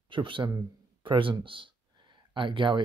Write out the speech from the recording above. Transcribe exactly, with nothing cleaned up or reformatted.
Triple Seven presence at Gatwick.